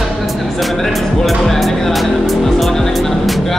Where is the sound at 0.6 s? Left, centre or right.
Centre.